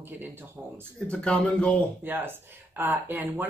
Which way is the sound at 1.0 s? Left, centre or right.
Centre.